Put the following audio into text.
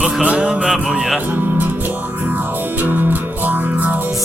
Кохана моя.